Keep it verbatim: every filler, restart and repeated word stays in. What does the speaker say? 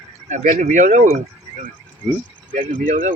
બેન બીજા જવું. હમ? બેન બીજા જવું.